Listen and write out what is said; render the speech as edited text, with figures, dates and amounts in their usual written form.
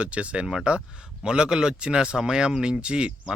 వచ్చేస్తాయి అనమాట. మొలకలు వచ్చిన సమయం నుంచి.